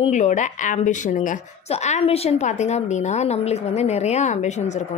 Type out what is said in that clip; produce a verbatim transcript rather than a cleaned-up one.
உங்களோட ஆம்பிஷனுங்க. So ambition பார்த்தீங்க அப்படின்னா நம்மளுக்கு வந்து நிறையா ஆம்பிஷன்ஸ் இருக்கும்.